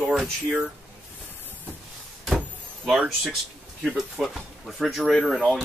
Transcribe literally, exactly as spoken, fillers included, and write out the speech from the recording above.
Storage here. Large six cubic foot refrigerator and all.